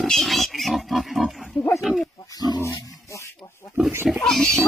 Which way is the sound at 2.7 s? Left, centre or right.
Left.